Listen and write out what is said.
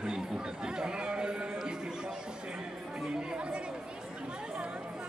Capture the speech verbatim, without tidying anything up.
கூட்டத்தில் Tamil Nadu is the first state in India.